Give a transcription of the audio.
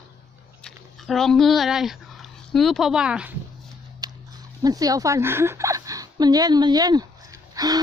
ลองงื้ออะไร งื้อเพราะว่า มันเสียวฟัน มันเย็น มันเย็น